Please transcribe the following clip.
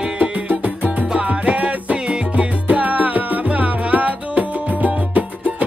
Parece que está amarrado.